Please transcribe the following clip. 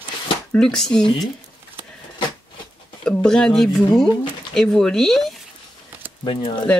Luxi. Brindibou. Evoli.